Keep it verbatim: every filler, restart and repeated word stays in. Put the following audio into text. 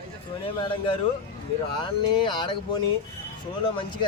Sonia madam గారు, మీరు ఆడని ఆడకపోని షోలో మంచిగా.